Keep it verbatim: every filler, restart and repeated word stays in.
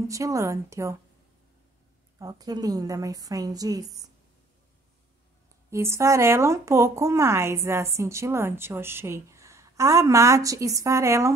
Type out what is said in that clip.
Cintilante, ó. Ó que linda, my friends. Esfarela um pouco mais a cintilante, eu achei. A mate esfarela um